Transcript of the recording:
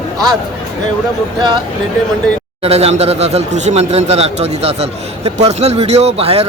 आज या एवढ्या मोठ्या नेते मंडळी गटाच्या आमदाराचा असेल, कृषी मंत्र्यांचा राष्ट्रवादीचा असेल, हे पर्सनल व्हिडिओ बाहेर.